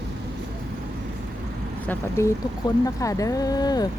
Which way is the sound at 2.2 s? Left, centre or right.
Centre.